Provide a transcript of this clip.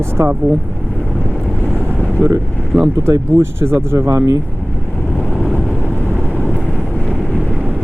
Stawu, który nam tutaj błyszczy za drzewami.